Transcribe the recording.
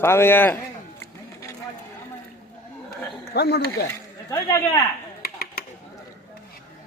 பாருங்க.